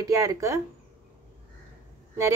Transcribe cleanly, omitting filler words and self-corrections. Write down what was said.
இருக்குது. நிறைய.